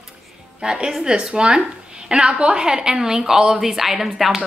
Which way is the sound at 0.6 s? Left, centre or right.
Centre.